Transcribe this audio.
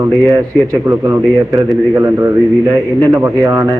சுயேட்சை குழுக்களுடைய பிரதிநிதிகள் என்ற ரீதியில் என்னென்ன வகையான